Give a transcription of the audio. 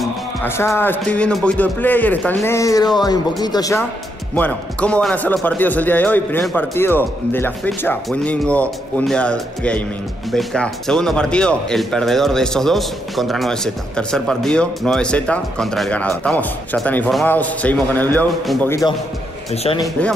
Allá estoy viendo un poquito de player, está el negro, hay un poquito allá. Bueno, ¿cómo van a ser los partidos el día de hoy? Primer partido de la fecha, Wendigo Undead Gaming, BK. Segundo partido, el perdedor de esos dos contra 9Z. Tercer partido, 9Z contra el ganador. ¿Estamos? Ya están informados, seguimos con el vlog un poquito. El Johnny.